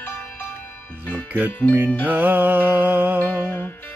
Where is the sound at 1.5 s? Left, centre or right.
Centre.